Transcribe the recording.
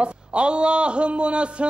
Allah'ım bu nasıl?